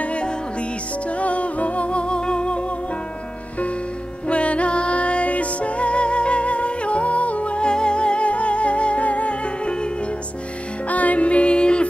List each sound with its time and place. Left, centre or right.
0.0 s music: left
4.3 s music: left
10.9 s music: left